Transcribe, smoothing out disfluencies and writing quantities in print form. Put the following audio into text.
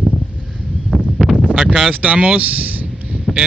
Acá estamos.